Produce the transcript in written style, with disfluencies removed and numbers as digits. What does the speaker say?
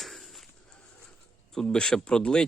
Тут би ще продлить.